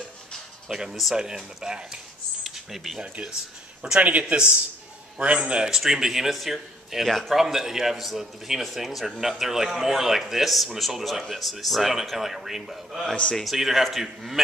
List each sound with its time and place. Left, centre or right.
0.7 s speech: centre
2.4 s a sound: centre
3.0 s a man's voice: right
5.7 s a man's voice: centre
13.1 s a man's voice: left
13.4 s a man's voice: centre